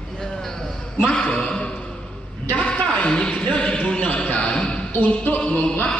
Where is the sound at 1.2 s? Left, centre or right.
Left.